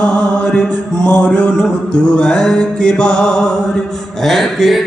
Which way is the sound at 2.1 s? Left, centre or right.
Centre.